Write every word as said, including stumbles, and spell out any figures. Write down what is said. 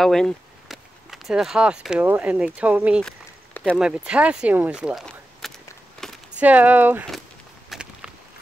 Going to the hospital, and they told me that my potassium was low. So